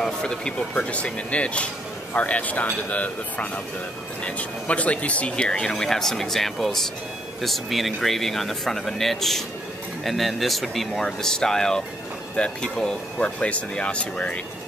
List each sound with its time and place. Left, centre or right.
0.0 s speech: centre